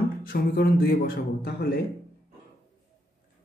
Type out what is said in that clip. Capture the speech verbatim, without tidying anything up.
সমীকরণ দুইয়ে বসাবো। তাহলে।